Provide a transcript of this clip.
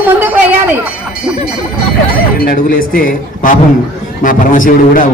ముందుకు వేయాలి. 2 అడుగులు వేస్తే పాపం మా పరమశివుడు కూడా.